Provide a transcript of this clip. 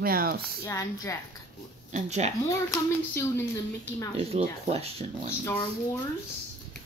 Mouse. Yeah, and Jack. And Jack. More coming soon in the Mickey Mouse and There's little Jack. Question ones. Star Wars.